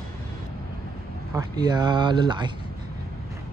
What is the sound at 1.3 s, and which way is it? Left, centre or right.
Speech, centre.